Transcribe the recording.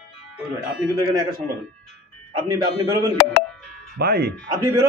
কবির ভাই, আপনি কিন্তু এখানে একা সামলাবেন। আপনি বেরোবেন কি ভাই? আপনি বেরো।